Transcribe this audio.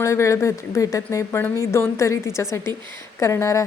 वेळ भेटत नाही, पण मी 2 तरी तिच्यासाठी करणार आहे.